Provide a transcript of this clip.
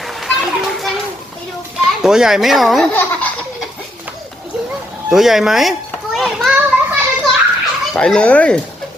ไปดูกัน ไปดูกัน ตัวใหญ่ไหมอ๋อง ตัวใหญ่ไหม ตัวใหญ่มากเลยค่ะทุกคน ไปเลย